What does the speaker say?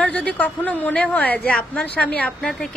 যদি কখনো মনে হয় যে আপনার স্বামী আপনার থেকে